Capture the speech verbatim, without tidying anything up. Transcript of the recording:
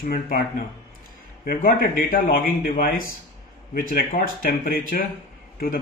Instrument partner. We have got a data logging device which records temperature to the